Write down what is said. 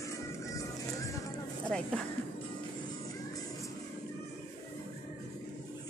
Aray ko.